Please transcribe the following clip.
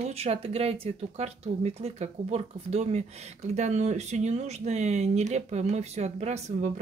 Лучше отыграйте эту карту метлы, как уборка в доме, когда все ненужное, нелепое, мы все отбрасываем,